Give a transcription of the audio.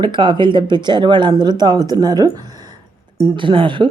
కాఫీలు తెప్పించారు, వాళ్ళందరూ తాగుతున్నారు, తింటున్నారు.